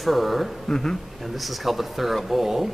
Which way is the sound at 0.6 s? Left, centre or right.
Centre.